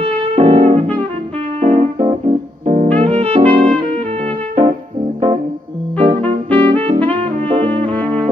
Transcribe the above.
(no speech)